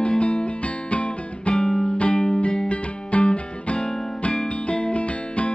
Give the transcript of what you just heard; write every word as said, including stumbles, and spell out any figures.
(no speech)